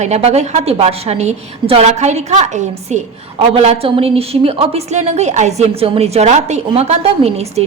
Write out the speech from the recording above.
Khlaina bagwi hati barsani jora khairikha AMC. Obola chomoni nishimi office le nangui IGM chomoni jora tei Umakanta mini.